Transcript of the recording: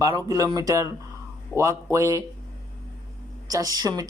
12 kilometre walkway, 400 metre.